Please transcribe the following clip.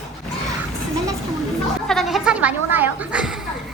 맨날 시켜 먹는 거. 사장님 해찬이 많이 오나요?